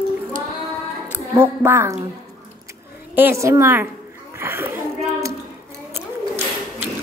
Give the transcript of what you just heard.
Mukbang. ASMR.